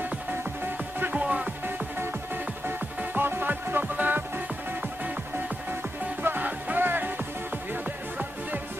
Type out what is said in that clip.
Big one. Outside the double M. Bad play.